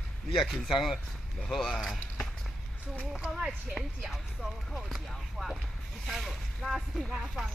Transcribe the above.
你也轻松了就好啊。师傅讲爱前脚收，后脚放，你知无？拉伸拉放。